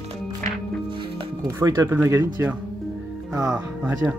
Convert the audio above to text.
Donc on feuillette un peu le magazine, tiens. Ah, tiens.